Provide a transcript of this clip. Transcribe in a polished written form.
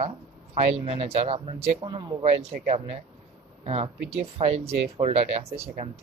File manager, আপনার যে কোনো মোবাইল থেকে আপনি পিডিএফ ফাইল যে ফোল্ডারে আছে সেখান থেকে।